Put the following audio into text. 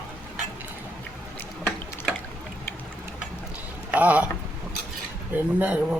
ஆஹா, என்ன.